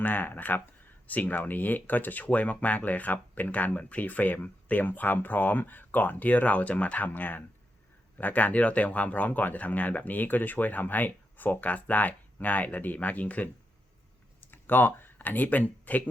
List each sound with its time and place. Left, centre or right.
0.0 s speech: left
14.4 s speech: left